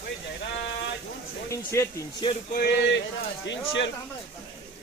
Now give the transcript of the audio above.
300, 300 रुपये, 300.